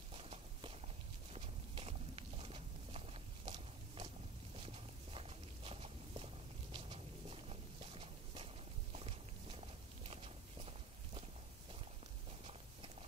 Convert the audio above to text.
(no speech)